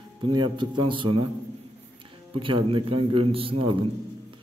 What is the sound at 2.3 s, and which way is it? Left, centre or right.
A man's voice, centre.